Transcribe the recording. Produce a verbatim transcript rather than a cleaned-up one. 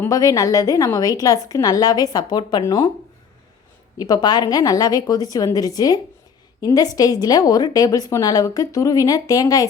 ரொம்பவே நல்லது. நம்ம வெயிட் லாஸ்க்கு நல்லாவே சப்போர்ட் பண்ணும். இப்போ பாருங்கள், நல்லாவே கொதித்து வந்துருச்சு. இந்த ஸ்டேஜில் ஒரு டேபிள் ஸ்பூன் அளவுக்கு துருவின தேங்காய்.